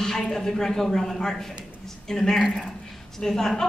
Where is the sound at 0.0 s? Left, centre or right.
Centre.